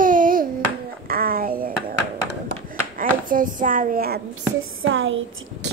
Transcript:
I don't know. I'm so sorry. I'm so sorry to.